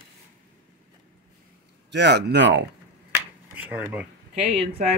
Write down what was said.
Dad, no. Sorry, bud. Okay, inside.